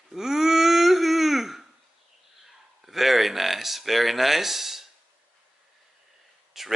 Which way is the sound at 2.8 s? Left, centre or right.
Centre.